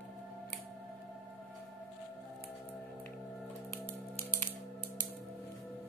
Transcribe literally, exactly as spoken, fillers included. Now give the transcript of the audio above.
(no speech)